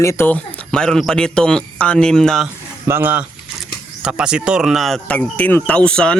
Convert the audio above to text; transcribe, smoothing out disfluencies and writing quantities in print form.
Ito, mayroon pa ditong anim na mga kapasitor na tag 10,000.